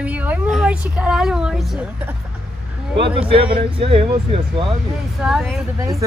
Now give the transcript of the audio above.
Oi, Morte, caralho, Morte. Quanto tempo, né? E aí, mocinha, suave? E aí, suave, tudo bem?